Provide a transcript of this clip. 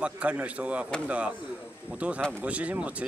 ばっかりの人が今度はお父さんご主人も連れ。